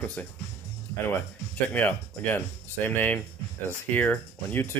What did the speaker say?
You'll see. Anyway, check me out. Again, same name as here on YouTube.